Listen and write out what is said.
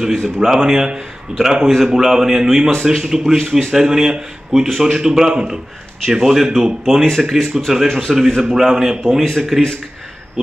Заболявания, от ракови заболявания, но има същото количество изследвания, които сочат обратното, че водят до по-нисък риск от сърдечно-съдови заболявания, по-нисък риск.